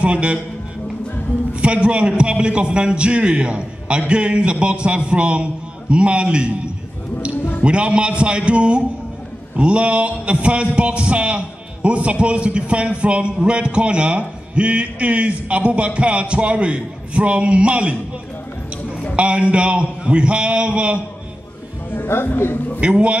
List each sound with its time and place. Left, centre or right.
0.0 s a man's voice: right
1.5 s a man's voice: right
19.1 s a man's voice: right
21.9 s a man's voice: left
22.8 s a man's voice: right